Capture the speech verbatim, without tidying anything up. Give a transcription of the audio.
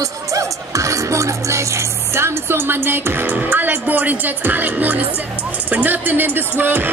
I was born to flex, diamonds on my neck. I like boarding jets, I like more than sex, but nothing in this world.